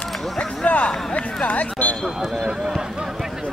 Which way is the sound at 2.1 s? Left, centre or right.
Centre.